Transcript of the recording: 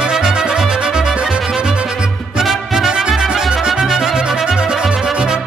(no speech)